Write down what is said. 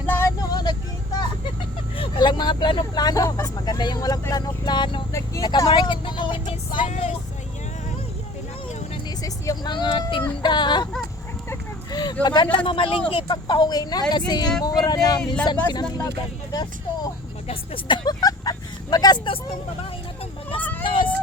Plano, oh, nagkita. Walang mga plano-plano. Mas maganda yung walang plano-plano. Nagkita, Naka-market na kami ni Sis. Ayan. Pinakyaw na ni Sis yung mga tinda. Maganda mamalingki pag pauwi na kasi mura na. Minsan Labas ng pinamimigay. labas, magasto. Magastos daw. Magastos tong babae na to. Magastos.